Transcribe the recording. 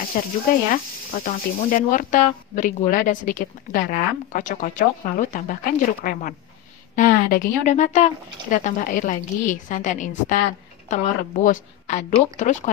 Acar juga ya. Potong timun dan wortel, beri gula dan sedikit garam, kocok-kocok, lalu tambahkan jeruk lemon. Nah, dagingnya udah matang. Kita tambah air lagi, santan instan, telur rebus, aduk terus.